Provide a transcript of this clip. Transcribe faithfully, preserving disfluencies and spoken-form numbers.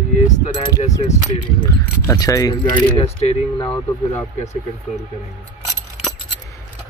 ये इस तरह है जैसे स्टीयरिंग है। अच्छा जी। अगर गाड़ी का स्टीयरिंग ना हो तो फिर आप कैसे कंट्रोल करेंगे?